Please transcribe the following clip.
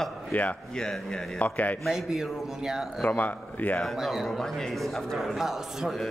Yeah. Yeah. Okay. Maybe Romania. Roma, yeah. No, Romania is after. Oh, sorry.